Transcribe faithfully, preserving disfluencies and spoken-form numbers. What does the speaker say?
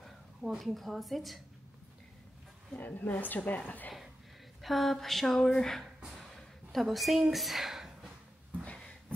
Walk-in closet and master bath. Tub, shower, double sinks.